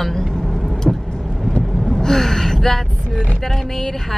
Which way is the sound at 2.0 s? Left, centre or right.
Centre.